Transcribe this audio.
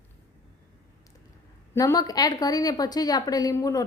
નમક એડ કરીને પછી જ આપણે લીંબુનો